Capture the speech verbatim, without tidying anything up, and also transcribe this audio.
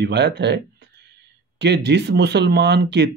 रिवायत है कि जिस मुसलमान के।